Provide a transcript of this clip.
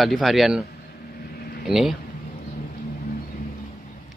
Tadi varian ini.